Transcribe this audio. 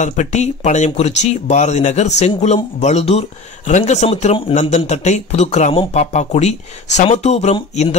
பெட்டி, பனையம்குறிச்சி, பாரதி நகர், செங்குளம், வழுதூர், ரங்கசமுத்திரம், நந்தன்தட்டை, புதுக்கிராமம், பாப்பாக்குடி, சமத்துவபுரம்,